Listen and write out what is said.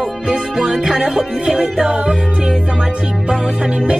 This one, kinda hope you hear it though. Tears on my cheekbones, had me.